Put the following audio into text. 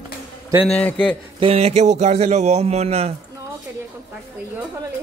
Tenés que buscárselo vos, mona. No, quería el contacto. Y yo solo le dije.